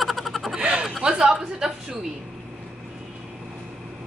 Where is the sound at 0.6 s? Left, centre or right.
Centre.